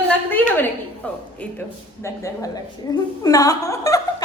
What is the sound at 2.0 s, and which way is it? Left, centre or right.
A woman's voice, centre.